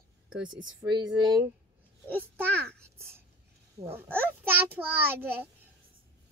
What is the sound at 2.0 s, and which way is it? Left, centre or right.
Speech, centre.